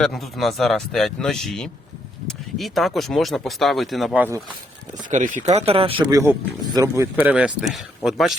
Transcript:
Тут у нас зараз стоять ножі. І також можна поставити на базу скарифікатора, щоб його зробити, перевести. От бачите.